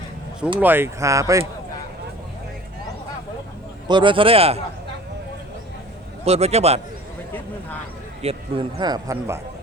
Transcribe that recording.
สูงลอยขาไป เปิดไว้เท่าไหร่อ่ะ เปิดไว้เจ้าบาท 75,000 บาท